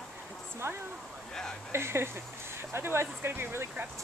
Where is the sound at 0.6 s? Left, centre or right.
Right.